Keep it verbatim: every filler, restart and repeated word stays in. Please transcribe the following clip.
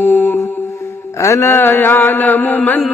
ألا يعلم من.